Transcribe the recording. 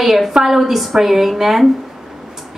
Follow this prayer, amen?